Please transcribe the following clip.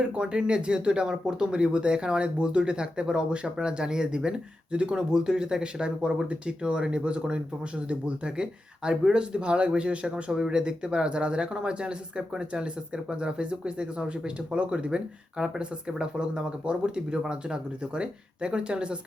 Content নিয়ে যেহেতু এটা আমার প্রথম রিভিউ, তাই এখানে অনেক ভুল ত্রুটি থাকতে পারে, অবশ্যই আপনারা জানিয়ে দিবেন। যদি কোনো ভুল ত্রুটি থাকে সেটা আমি পরবর্তী ঠিক করে নেবো, যে কোনো ইনফরমেশন যদি ভুল থাকে। আর ভিডিওটা যদি ভালো লাগে বেশি বেশি এখন সবাই ভিডিও দেখতে পারে। আর যারা যারা এখন আমার চ্যানেল সাবস্ক্রাইব করেন চ্যানেল সাবস্ক্রাইব করেন, যারা ফেসবুক পেজ দেখেছেন অবশ্যই পেজটা ফলো করে দিবেন, কারণ আপনারা সাবস্ক্রাইবটা ফলো কিন্তু আমাকে পরবর্তী ভিডিও বানানোর জন্য আগ্রহীত করে। তাই এখন চ্যানেল।